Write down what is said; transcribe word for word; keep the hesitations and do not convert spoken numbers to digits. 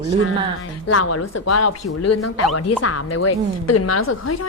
ลื่นมาก ใช่เราอะรู้สึกว่าเราผิวลื่นตั้งแต่วันที่ สาม เลยเว้ย อืม ตื่นมารู้สึกเฮ้ยทำไม